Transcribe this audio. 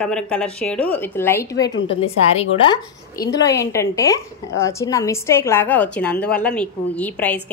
Colour shade with light weight ఉంటుంది శారీ కూడా. ఇందులో ఏంటంటే చిన్న మిస్టేక్ లాగా వచ్చింది, అందువల్ల మీకు ఈ ప్రైస్కి.